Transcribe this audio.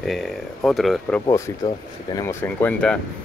Otro despropósito, si tenemos en cuenta